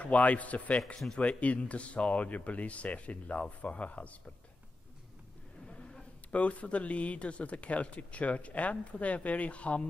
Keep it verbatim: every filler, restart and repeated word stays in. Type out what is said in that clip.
Wife's affections were indissolubly set in love for her husband. Both for the leaders of the Celtic Church and for their very humble.